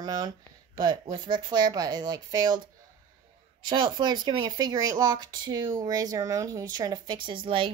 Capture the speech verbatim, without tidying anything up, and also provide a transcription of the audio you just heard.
Ramon, but with Ric Flair, but it like failed. Charlotte Flair's giving a figure eight lock to Razor Ramon, who's trying to fix his leg.